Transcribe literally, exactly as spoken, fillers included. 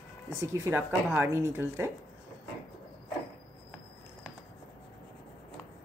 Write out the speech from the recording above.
जिससे कि फिर आपका बाहर नहीं निकलता है।